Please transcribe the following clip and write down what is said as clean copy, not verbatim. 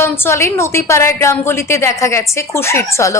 অঞ্চলের নদীপাড়ার গ্রামগুলিতে দেখা গেছে খুশির ঝলক।